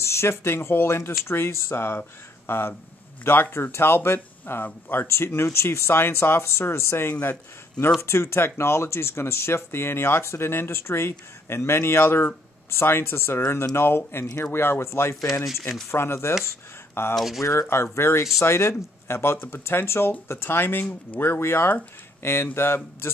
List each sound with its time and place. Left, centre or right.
0.0 s speech: left
5.0 s speech: left
17.1 s speech: centre
17.4 s speech: left